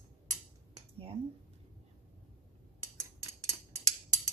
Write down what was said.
Yan.